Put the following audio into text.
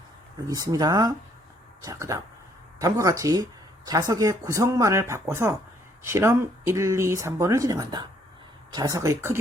여기 있습니다. 자, 그 다음 다음과 같이 자석의 구성만을 바꿔서 실험 1, 2, 3번을 진행한다. 자석의 크기.